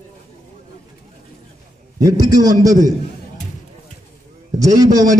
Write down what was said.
8-9. Jai Bhavani.